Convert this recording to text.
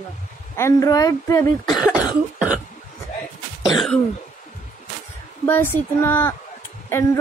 Android पे अभी बस इतना।